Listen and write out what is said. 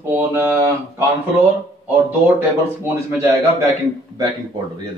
Spoon cornflour और 2 table spoon इसमें जाएगा बेकिंग पाउडर। ये।